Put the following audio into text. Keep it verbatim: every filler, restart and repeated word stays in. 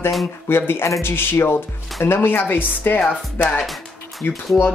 Then we have the energy shield, and then we have a staff that you plug.